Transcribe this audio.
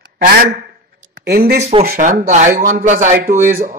And in this portion, the I1 plus I2 is